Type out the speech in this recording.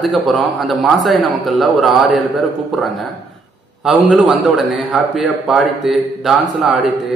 அதுக்கப்புறம் அந்த மாசாயின மக்கள்ல ஒரு 6-7 பேரை கூப்பிடுறாங்க. அவங்களும் வந்த உடனே ஹாப்பியா பாடிட்டு டான்ஸ் எல்லாம் ஆடிட்டு.